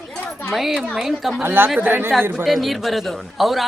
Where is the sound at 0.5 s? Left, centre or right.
Centre.